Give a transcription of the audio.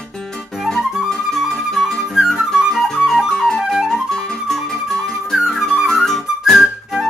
(no speech)